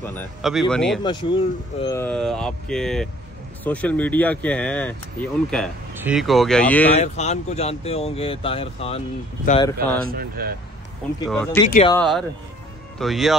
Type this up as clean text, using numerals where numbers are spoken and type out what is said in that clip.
बना है, अभी बनी है। बहुत मशहूर आपके सोशल मीडिया के हैं, ये उनका है। ठीक हो गया। ये ताहिर खान को जानते होंगे, ताहिर खान है उनके। तो ठीक है यार, तो ये।